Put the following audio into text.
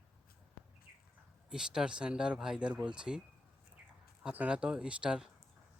Star sender ভাইদের বলছি, আপনারা তো স্টার।